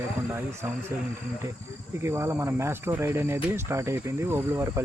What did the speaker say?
లేకుండా ఈ sound silent ఉంటే. ఇక ఇవాళ మన మాస్ట్రో రైడ్ అనేది స్టార్ట్ అయిపోయింది. ఓబులవారిపల్లి.